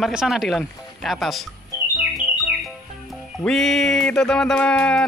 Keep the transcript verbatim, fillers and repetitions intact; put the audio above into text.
Mari ke sana, Dilan, ke atas. Wih, itu teman-teman.